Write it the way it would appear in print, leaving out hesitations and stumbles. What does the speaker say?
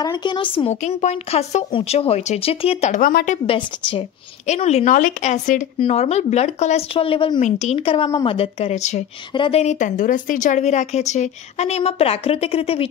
કારણ કે એનો સ્મોકિંગ પોઈન્ટ ખાસો ઊંચો હોય છે, જેથી એ તળવા માટે બેસ્ટ છે. એનું linoleic acid normal blood cholesterol level maintain કરવામાં મદદ કરે છે, હૃદયની તંદુરસ્તી જાળવી રાખે છે અને એમાં પ્રાકૃતિક રીતે.